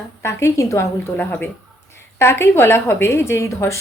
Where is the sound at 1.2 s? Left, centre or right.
Left.